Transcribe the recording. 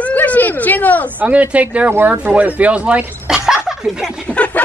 Squishy, it jiggles. I'm going to take their word for what it feels like.